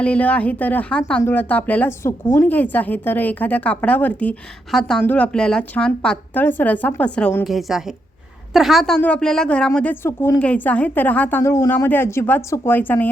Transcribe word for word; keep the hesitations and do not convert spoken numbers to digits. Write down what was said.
आलेलं आहे. तर हा तांदूळ आता आपल्याला सुकवून घ्यायचा आहे. तर एखाद्या कापडावरती हा तांदूळ आपल्याला छान पातळसर असा पसरवून घ्यायचा आहे. तर हा तांदूळ आपल्याला घरामध्येच सुकवून घ्यायचा आहे. तर हा तांदूळ उन्हामध्ये अजिबात सुकवायचा नाही.